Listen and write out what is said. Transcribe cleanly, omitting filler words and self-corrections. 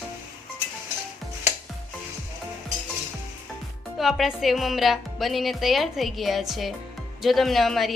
તો આપણા સેવ મમરા બનીને તૈયાર થઈ ગયા છે. જો તમને અમારી